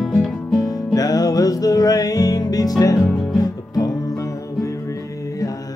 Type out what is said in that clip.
Now as the rain beats down upon my weary eyes.